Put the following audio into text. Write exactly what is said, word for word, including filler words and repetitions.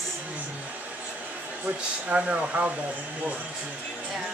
Mm-hmm. Which I know how that works. Yeah.